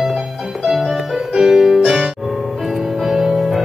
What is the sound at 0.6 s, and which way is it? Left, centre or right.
Music, centre.